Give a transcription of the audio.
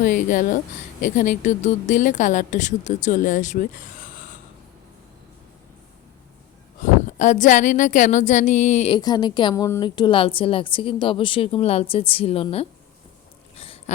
হয়ে গেল। এখানে একটু দুধ দিলে কালারটা শুদ্ধ চলে আসবে। আর জানি না কেন জানি এখানে কেমন একটু লালচে লাগছে, কিন্তু অবশ্যই এরকম লালচে ছিল না।